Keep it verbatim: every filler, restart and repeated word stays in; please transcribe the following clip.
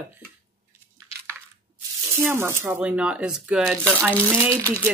Camera probably not as good, but I may be getting